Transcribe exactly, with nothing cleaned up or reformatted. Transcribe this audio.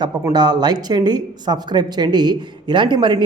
తప్పకుండా లైక్ చేయండి, సబ్స్క్రైబ్ చేయండి. ఇలాంటి మరిన్ని.